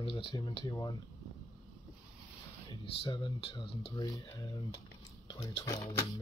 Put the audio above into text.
To the TMNT 1, 87, 2003, and 2012 in